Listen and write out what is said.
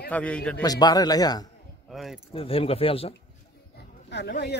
Mas bar la iha. Hemu kafé halo sá?